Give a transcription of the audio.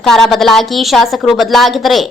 ಸರ್ಕಾರ ಬದಲಾಗಿ ಶಾಸಕರು ಬದಲಾಗಿದರೆ.